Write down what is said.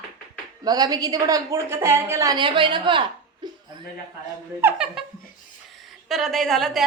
बघा मी किती मोठा गुडका तयार केला आणि हे पाहिजे ना पा. तर आता हे झालं तयार.